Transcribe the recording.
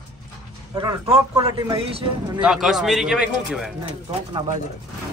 એટલે ટોપ ક્વોલિટીમાં ઈ છે અને આ કાશ્મીરી કહેવાય, શું કહેવાય? નહીં, ટોંકના બાજરા.